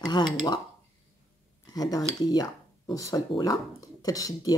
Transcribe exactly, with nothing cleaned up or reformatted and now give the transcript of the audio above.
ها هو هذا هي الوصفة الأولى تتشديها.